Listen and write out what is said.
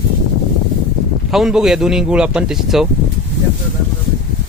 खाऊन बघूया दोन्ही गुळ आपण, त्याची चव.